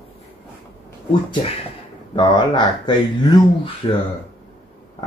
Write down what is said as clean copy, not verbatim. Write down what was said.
Ui chà, đó là cây Loser.